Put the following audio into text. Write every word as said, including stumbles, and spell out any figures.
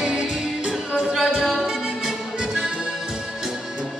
Irlo extrañando.